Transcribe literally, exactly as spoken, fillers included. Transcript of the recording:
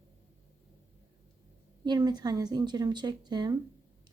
yirmi tane zincirimi çektim.